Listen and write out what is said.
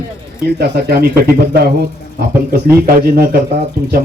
त्यासाठी आम्ही कटिबद्ध आहोत. आपण कसलीही काळजी न करता तुमच्या.